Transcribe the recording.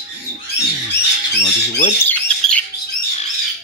You want a piece of wood?